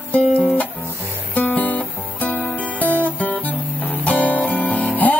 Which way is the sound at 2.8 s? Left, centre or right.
Left.